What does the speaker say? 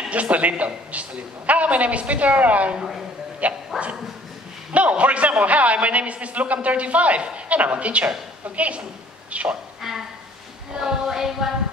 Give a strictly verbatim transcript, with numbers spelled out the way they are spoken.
Just a little, just a little. Hi, my name is Peter. I'm yeah. No, for example, hi, my name is Mister Luke. I'm thirty-five, and I'm a teacher. Okay, so short. À, hello everyone.